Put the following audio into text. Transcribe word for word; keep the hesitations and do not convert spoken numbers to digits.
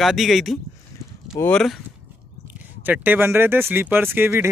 दी गई थी और चट्टे बन रहे थे, स्लीपर्स के भी।